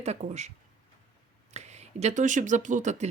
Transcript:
Також. І для того, щоб заплутати